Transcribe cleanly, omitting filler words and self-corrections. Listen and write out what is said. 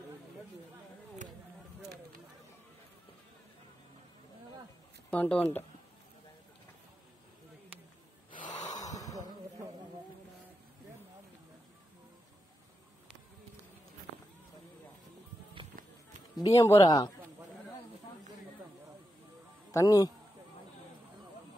வந்துட்டு வந்துட்டேன். இப்படி ஏன் போறா? தண்ணி.